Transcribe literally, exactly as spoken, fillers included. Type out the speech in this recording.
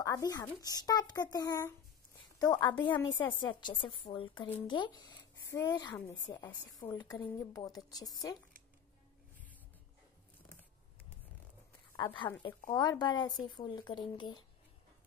अभी हम स्टार्ट करते हैं। तो अभी हम इसे ऐसे अच्छे से फोल्ड करेंगे, फिर हम इसे ऐसे फोल्ड करेंगे बहुत अच्छे से। अब हम एक और बार ऐसे ही फोल्ड करेंगे।